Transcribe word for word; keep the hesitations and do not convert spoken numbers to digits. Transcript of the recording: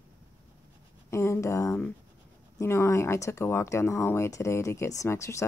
And, um, you know, I, I took a walk down the hallway today to get some exercise.